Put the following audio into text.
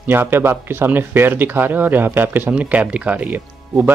यहाँ पे अब आपके सामने फेयर दिखा रहे हैं और यहाँ पे आपके सामने कैब दिखा रही है। उबर।